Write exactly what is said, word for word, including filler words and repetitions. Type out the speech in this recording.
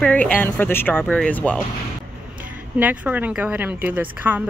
And for the strawberry as well. Next, we're gonna go ahead and do this combo.